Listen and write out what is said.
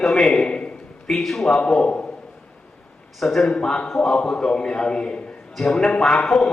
તમે પીછું આપો, સજ્જન પાંખો આપો તો અમે આવીએ. જેમને પાંખો.